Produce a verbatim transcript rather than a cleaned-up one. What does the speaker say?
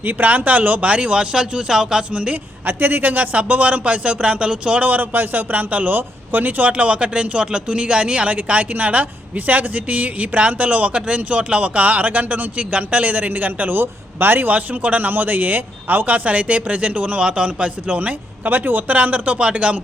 ఈ ప్రాంతాల్లో భారీ వర్షాలు చూసే అవకాశం ఉంది. అత్యధికంగా సబ్బవరం పరిసర ప్రాంతాలు, చోడవరం పరిసర ప్రాంతాల్లో కొన్ని చోట్ల ఒకటి రెండు చోట్ల తుని కానీ, అలాగే కాకినాడ, విశాఖ సిటీ ఈ ప్రాంతాల్లో ఒకటి రెండు చోట్ల ఒక అరగంట నుంచి గంట లేదా రెండు గంటలు భారీ వర్షం కూడా నమోదయ్యే అవకాశాలు అయితే ప్రజెంట్ ఉన్న వాతావరణ పరిస్థితులు ఉన్నాయి. కాబట్టి ఉత్తరాంధ్రతో పాటుగా.